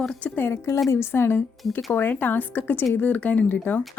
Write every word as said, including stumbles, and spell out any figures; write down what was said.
കുറച്ച് തിരക്കുള്ള ദിവസമാണ്. എനിക്ക് കുറേ ടാസ്ക് ഒക്കെ ചെയ്ത് തീർക്കാനുണ്ട് കേട്ടോ.